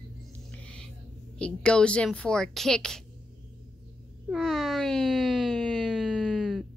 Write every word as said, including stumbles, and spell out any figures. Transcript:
He goes in for a kick.